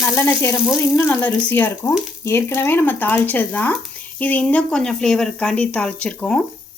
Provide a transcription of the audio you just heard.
நல்லெண்ணெய் சேரும்போது இன்னும் நல்லா ருசியாக இருக்கும். ஏற்கனவே நம்ம தாளித்தது தான் இது, இன்னும் கொஞ்சம் ஃப்ளேவருக்காண்டி தாளிச்சிருக்கோம்.